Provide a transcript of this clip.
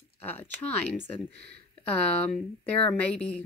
chimes, and there are maybe